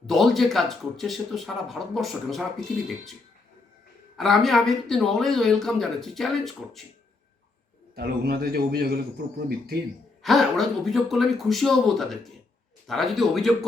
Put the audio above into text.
দল যে কাজ করছে সে তো সারা ভারতবর্ষ কেন, সারা পৃথিবী দেখছে। আর আমি আমিরুদ্দিন অলওয়েজ welcome জানাচ্ছি, চ্যালেঞ্জ করছি। তাহলে ওনাদের যে অভিযোগ এগুলো পুরো পুরো ভিত্তিহীন। হ্যাঁ, ওরা অভিযোগ করলে আমি খুশি হব তাদেরকে। তারা যদি অভিযোগ